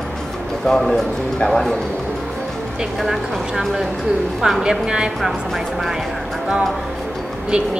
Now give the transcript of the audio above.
แล้วก็ learn ที่แปลว่าเรียนรู้ เอกลักษณ์ของ Charm Learn คือความเรียบง่ายความสบายๆอะค่ะ แล้วก็ หลีกหนี